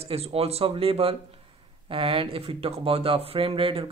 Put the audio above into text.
is also available. And if we talk about the frame rate, you